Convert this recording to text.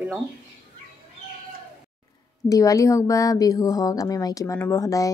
লওঁ। দিৱালী হওক বা বিহু হওক, আমি মাইকী মানুহবোৰ সদায়।